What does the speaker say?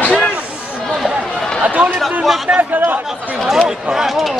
هتقول ابن المتناكه ده.